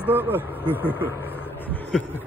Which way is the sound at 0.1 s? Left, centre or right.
Right.